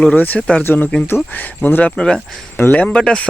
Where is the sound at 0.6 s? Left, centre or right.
Left.